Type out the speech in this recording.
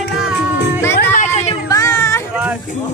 Bye bye. Bye.